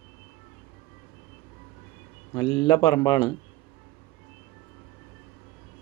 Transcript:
നല്ല പറമ്പാണ്.